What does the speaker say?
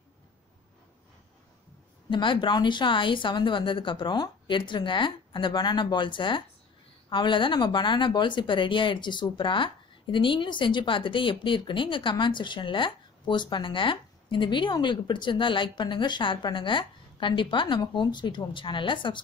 இந்த மாதிரி ப்ரௌனிஷாக ஆகி சவந்து வந்ததுக்கப்புறம் எடுத்துருங்க அந்த பனானா பால்ஸை. அவ்வளோதான், நம்ம பனானா பால்ஸ் இப்போ ரெடி ஆகிடுச்சு சூப்பராக. இது நீங்களும் செஞ்சு பார்த்துட்டு எப்படி இருக்குன்னு எங்கள் கமெண்ட் செக்ஷனில் போஸ்ட் பண்ணுங்கள். இந்த வீடியோ உங்களுக்கு பிடிச்சிருந்தா லைக் பண்ணுங்கள், ஷேர் பண்ணுங்கள். கண்டிப்பாக நம்ம home sweet home சேனலை சப்ஸ்கிரைப்.